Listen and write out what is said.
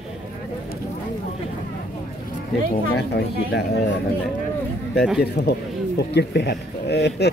เลข 6 นะ เขาขีดละ เออ นั่นแหละ 876 678 เออ